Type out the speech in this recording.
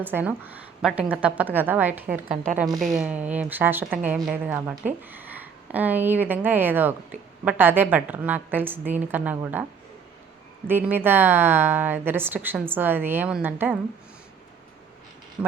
But ఇంకా తప్పదు కదా, వైట్ హెయిర్ కంటే రెమెడీ ఏం శాశ్వతంగా ఏం లేదు కాబట్టి ఈ విధంగా ఏదో ఒకటి. బట్ అదే బెటర్ నాకు తెలిసి దీనికన్నా కూడా. దీని మీద రిస్ట్రిక్షన్స్ అది ఏముందంటే.